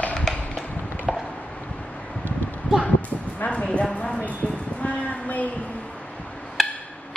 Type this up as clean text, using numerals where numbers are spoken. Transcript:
Mami đâu, mami, mami.